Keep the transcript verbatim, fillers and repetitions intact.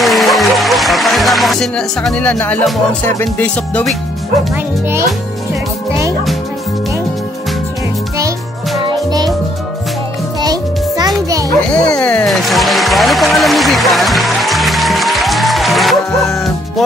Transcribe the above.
Papakita mo kasi na- sa kanila na alam mo ang seven days of the week. Monday, Tuesday, Wednesday, Thursday, Friday, Saturday, Sunday. Yes! Okay po. Ano pang alam ni Vic, ha? Ah,